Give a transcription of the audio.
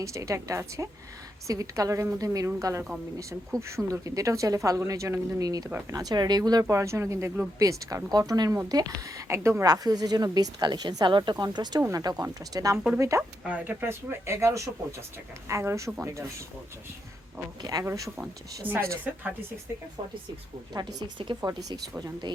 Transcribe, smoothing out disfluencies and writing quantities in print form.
Next এটা একটা আছে সিভিট কালারের মধ্যে maroon colour combination, খুব সুন্দর কিন্তু। এটাও চাইলে ফাল্গুনের জন্য কিন্তু নিয়ে নিতে পারবেন। তাছাড়া রেগুলার পরার জন্য কিন্তু এগুলো বেস্ট, কারণ কটনের মধ্যে একদম রাফ ইউজের জন্য বেস্ট কালেকশন। সালোয়ারটা কন্ট্রাস্টে, ওনাটাও কন্ট্রাস্টে। দাম পড়বে এটা? এটা প্রাইস পড়বে 1150 টাকা। 1150। 1150। ওকে, 1150। সাইজ আছে 36 থেকে 46 পর্যন্ত। 36 থেকে 46 পর্যন্ত।